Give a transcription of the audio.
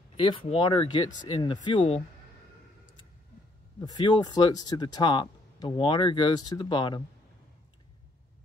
If water gets in the fuel, the fuel floats to the top, the water goes to the bottom.